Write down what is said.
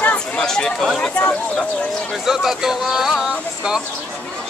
מה שיהיה קרוב לצלם, תודה. וזאת התורה.